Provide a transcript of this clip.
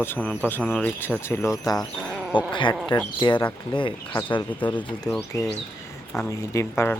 বসানোর ইচ্ছা ছিল, তা ও খ্যাট ট্যাট দিয়ে রাখলে খাঁচার ভিতরে যদি ওকে আমি ডিম পাড়ার।